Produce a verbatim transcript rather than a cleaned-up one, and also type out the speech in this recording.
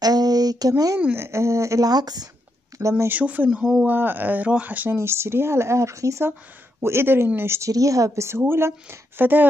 آه كمان آه العكس، لما يشوف ان هو آه راح عشان يشتريها لقاها رخيصة وقدر انه يشتريها بسهولة، فده.